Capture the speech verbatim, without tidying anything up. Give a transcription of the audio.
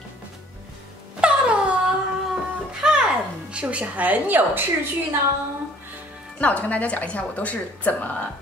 哒哒，看是不是很有秩序呢？那我就跟大家讲一下，我都是怎么。